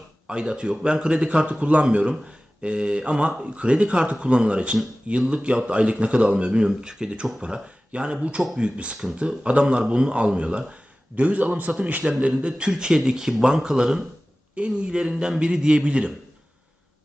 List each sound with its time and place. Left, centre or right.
0.3 s a man's voice: centre